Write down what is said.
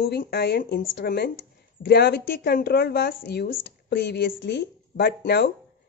Moving iron instrument. Gravity control was used previously, but now